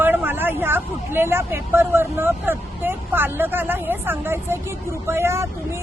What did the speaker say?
पण मला ह्या फुटलेल्या पेपरवरनं प्रत्येक पालकाला हे सांगायचं की कृपया तुम्ही.